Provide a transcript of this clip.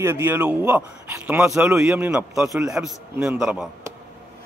ديالو هو حطماتها له هي منين هبطاتو للحبس، منين ضربها.